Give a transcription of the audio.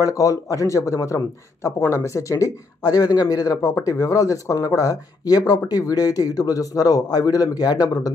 Call attend చేయకపోతే మాత్రం తప్పకుండా మెసేజ్ చేయండి. అదేవిధంగా మీరు ఏదైనా ప్రాపర్టీ వివరాలు తెలుసుకోవాలన్నా కూడా ఏ ప్రాపర్టీ వీడియో అయితే యూట్యూబ్లో చూస్తున్నారో ఆ వీడియోలో మీకు యాడ్ నెంబర్ ఉంటుంది.